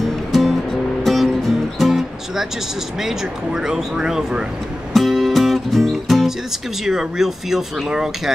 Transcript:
So that's just this major chord over and over. See, this gives you a real feel for Laurelcat